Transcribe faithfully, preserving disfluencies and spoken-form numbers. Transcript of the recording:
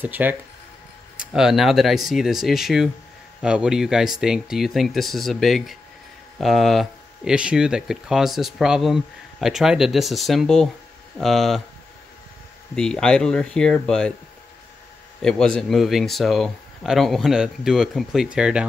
To check. Uh, now that I see this issue, uh, what do you guys think? Do you think this is a big uh, issue that could cause this problem? I tried to disassemble uh, the idler here, but it wasn't moving, so I don't want to do a complete teardown.